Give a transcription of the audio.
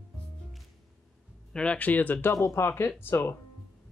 And it actually is a double pocket, so